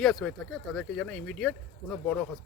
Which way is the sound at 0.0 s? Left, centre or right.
Centre.